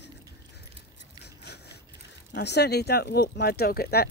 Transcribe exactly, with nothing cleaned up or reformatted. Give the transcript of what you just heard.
I certainly don't walk my dog at that